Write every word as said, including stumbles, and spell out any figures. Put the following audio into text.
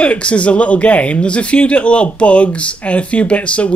Works as a little game. There's a few little, little bugs and a few bits that